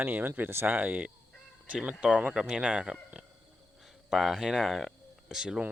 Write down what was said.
นี่มันเป็นสระไอ้ ที่มันต่อมากับไร่นาครับ ปลาไร่นาก็สิลง